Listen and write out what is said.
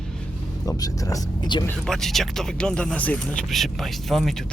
Dobrze, teraz idziemy zobaczyć, jak to wygląda na zewnątrz, proszę Państwa. My tutaj